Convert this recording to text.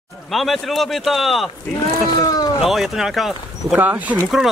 Máme trilobita! No, je to nějaká mukrona.